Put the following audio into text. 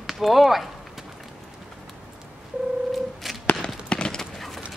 Boy.